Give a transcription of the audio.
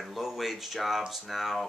In low-wage jobs now.